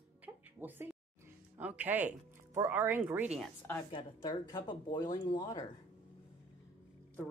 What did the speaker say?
Okay, we'll see. Okay, for our ingredients, I've got a third cup of boiling water,